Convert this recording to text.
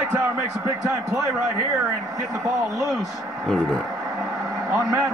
Hightower makes a big time play right here and getting the ball loose. Look at that. On Matt.